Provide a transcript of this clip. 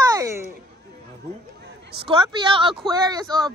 Scorpio, Aquarius, or